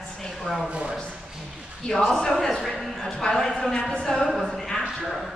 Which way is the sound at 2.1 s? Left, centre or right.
Centre.